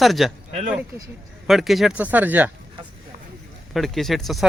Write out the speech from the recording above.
Sarja. Phadke शेठचा Sarja, Phadke शेठचा.